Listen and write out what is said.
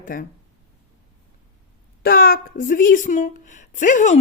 Так, звісно, це.